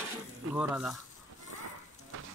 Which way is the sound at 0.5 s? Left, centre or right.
Centre.